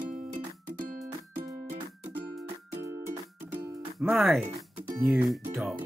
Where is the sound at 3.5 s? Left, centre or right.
Centre.